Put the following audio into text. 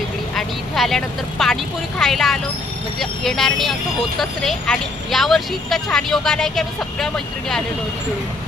वेगळी. आणि इथे आल्यानंतर पाणीपुरी खायला आलो म्हणजे येणार नाही असं होतच नाही. आणि यावर्षी इतका छान योग आलाय की आम्ही सगळ्या मैत्रिणी आलेलो होतो.